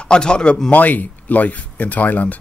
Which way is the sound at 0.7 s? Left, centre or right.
Left.